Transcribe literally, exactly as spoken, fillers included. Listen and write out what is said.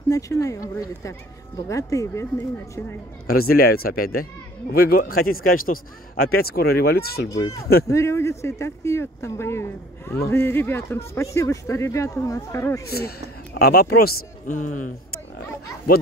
Начинаем вроде так. Богатые, бедные начинаем. Разделяются опять, да? Вы хотите сказать, что опять скоро революция, что ли, будет? Ну, революция и так идет там боевые. Ну. Ну, и ребятам спасибо, что ребята у нас хорошие. А вопрос... Вот.